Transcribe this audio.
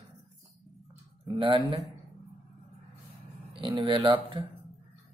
Non enveloped.